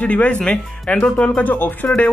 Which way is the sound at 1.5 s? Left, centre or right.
Left.